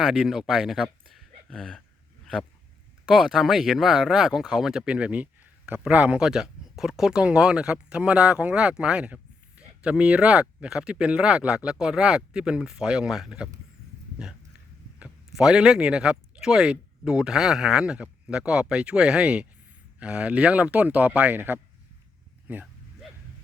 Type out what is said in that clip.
ดินออกไปนะครับ ครับ ก็ทำให้เห็นว่ารากของเขามันจะเป็นแบบนี้ครับรากมันก็จะคดๆงอๆนะครับ ธรรมดาของรากไม้นะครับ จะมีรากนะครับที่เป็นรากหลักแล้วก็รากที่เป็นฝอยออกมานะครับ ฝอยเล็กๆนี่นะครับ ช่วยดูดหาอาหารนะครับ แล้วก็ไปช่วยให้ เลี้ยงลำต้นต่อไปนะครับ เนี่ย